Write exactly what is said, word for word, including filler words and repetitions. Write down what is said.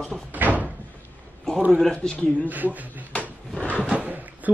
Horfir eftir skíðinu, sko.